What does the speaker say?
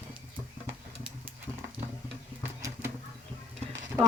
তো।